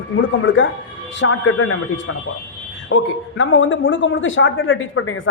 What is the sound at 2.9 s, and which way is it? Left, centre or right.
Speech, left.